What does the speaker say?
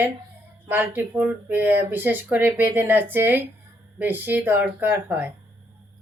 মাল্টিফুল বিশেষ করে বেদেনা চেয়ে বেশি দরকার হয়।